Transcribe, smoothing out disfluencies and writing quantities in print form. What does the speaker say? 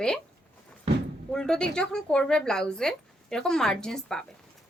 উল্টো দিক যখন করবে ব্লাউজের এরকম মার্জিনস পাবে।